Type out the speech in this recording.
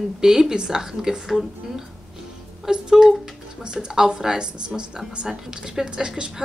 Babysachen gefunden. Weißt du? Ich muss jetzt aufreißen, es muss jetzt einfach sein. Und ich bin jetzt echt gespannt.